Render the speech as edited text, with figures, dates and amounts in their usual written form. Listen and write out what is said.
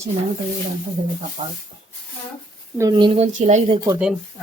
ಚೀಲ ತೆಗಿಬೇಡ ಅಂತ ಹೇಳ್ಬೇಕಪ್ಪ. ನೋಡಿ, ನಿನ್ಗೊಂದು ಚೀಲ ಇದು ಕೊಡ್ತೇನೆ.